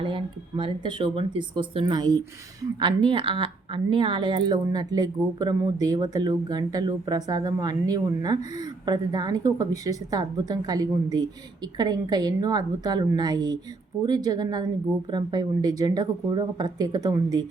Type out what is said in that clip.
ఆలయానికి మరింత శోభను తీసుకొస్తున్నాయి. అన్ని ఆలయాల్లో ఉన్నట్లే గోపురము, దేవతలు, గంటలు, ప్రసాదము అన్నీ ఉన్న ప్రతిదానికి ఒక విశేషత, అద్భుతం కలిగి ఉంది. ఇక్కడ ఇంకా ఎన్నో అద్భుతాలు ఉన్నాయి. పూరి జగన్నాథుని గోపురంపై ఉండే జెండాకు కూడా ఒక ప్రత్యేకత ఉంది.